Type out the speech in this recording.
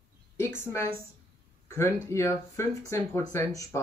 XMAS könnt ihr 15% sparen.